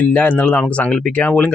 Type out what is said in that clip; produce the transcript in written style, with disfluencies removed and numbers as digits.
ഇല്ല എന്നുള്ളത് നമുക്ക് സങ്കല്പിക്കാൻ പോലും.